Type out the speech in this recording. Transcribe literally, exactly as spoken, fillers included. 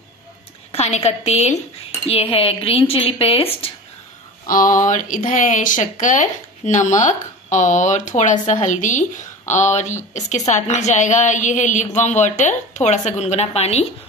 खाने का तेल, ये है green chilli paste, और इधर है शक्कर, नमक और थोड़ा सा हल्दी, और इसके साथ में जाएगा ये है Luke warm water, थोड़ा सा गुनगुना पानी।